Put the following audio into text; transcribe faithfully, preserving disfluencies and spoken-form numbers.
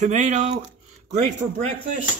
Tomato, great for breakfast.